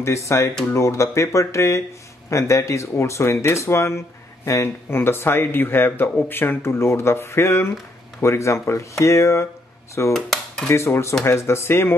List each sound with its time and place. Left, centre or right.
0.0 s speech: left
10.1 s dishes: centre
10.7 s speech: left